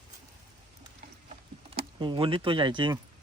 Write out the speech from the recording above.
โอ้โหนี่ตัวใหญ่จริง